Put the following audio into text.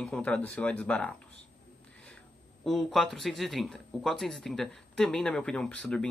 Encontrado em celulares baratos. O 430. O 430 também, na minha opinião, é um processador bem